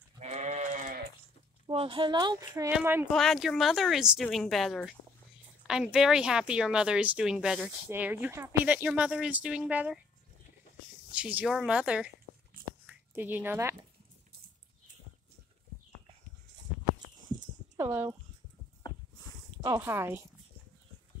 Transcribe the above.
Well, hello, Prim. I'm glad your mother is doing better. I'm very happy your mother is doing better today. Are you happy that your mother is doing better? She's your mother. Did you know that? Hello. Oh, hi.